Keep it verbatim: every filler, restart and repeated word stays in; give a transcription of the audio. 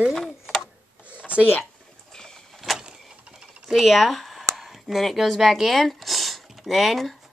So yeah. So yeah. And then it goes back in. And then.